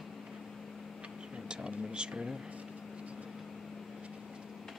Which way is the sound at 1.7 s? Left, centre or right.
Right.